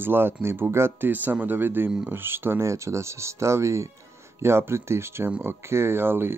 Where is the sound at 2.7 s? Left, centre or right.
Right.